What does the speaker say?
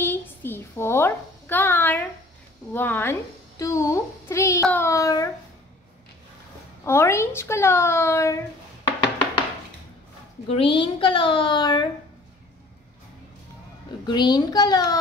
C for car. 1, 2, 3. Orange color. Green color. Green color.